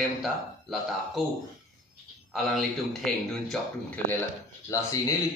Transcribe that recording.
Ta lata ako alanglitum thengdun chokdun thulela. Lasi neli.